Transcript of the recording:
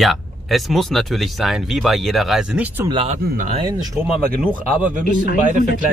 Ja, es muss natürlich sein, wie bei jeder Reise, nicht zum Laden, nein, Strom haben wir genug, aber wir müssen beide für kleine